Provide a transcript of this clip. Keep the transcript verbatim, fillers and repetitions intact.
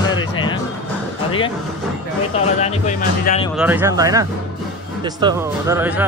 रहेछ यहाँ। कोही तल जाने कोही माथि जाने हुँदो रहेछ नि त होइन, त्यस्तो हुँदो रहेछ।